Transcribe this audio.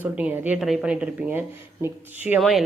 சொல்லிட்டு நீங்கள் நிறைய ட்ரை பண்ணிட்டு இருப்பீங்க. நிச்சயமாக.